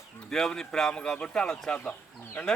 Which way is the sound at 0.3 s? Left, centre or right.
Centre.